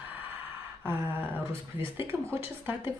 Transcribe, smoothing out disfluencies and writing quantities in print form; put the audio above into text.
Розповісти, ким хоче стати.